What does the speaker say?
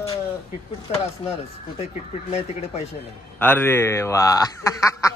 किटपीट तर असणारच. कुठे किटपीट नाही तिकडे पैसे नाही. अरे वा.